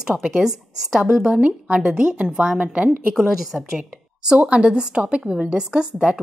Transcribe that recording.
Topic is stubble burning under the environment and ecology subject. So under this topic we will discuss that